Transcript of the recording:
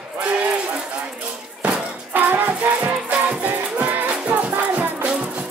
Fuego al cañón, para que respeten nuestro parrandón.